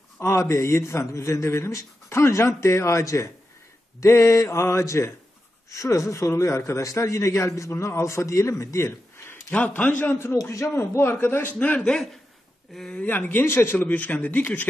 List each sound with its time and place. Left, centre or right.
0.2 s a man's voice: left
9.5 s a man's voice: centre
10.3 s a man's voice: left
10.7 s a man's voice: left
11.8 s speech: centre
13.0 s a man's voice: left
13.8 s a man's voice: left